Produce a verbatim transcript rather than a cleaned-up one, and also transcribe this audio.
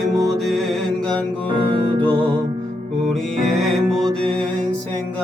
모든 간구도 우리의 모든 생각.